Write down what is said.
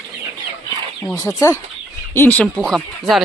Ось, а це іншим пухом. Зараз.